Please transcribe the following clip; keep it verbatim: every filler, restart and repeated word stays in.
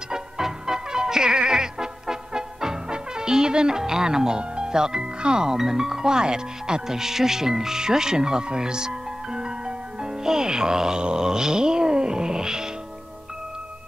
Even Animal felt calm and quiet at the shushing Shushenhoofers.